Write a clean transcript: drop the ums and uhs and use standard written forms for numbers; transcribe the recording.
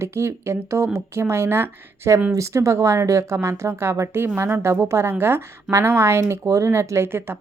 ఎంతో ముఖ్యమైన విష్ణు భగవానుడి యొక్క మంత్రం కాబట్టి మనం డబ్బు పరంగా మనం ఆయన్ని కోరినట్లయితే.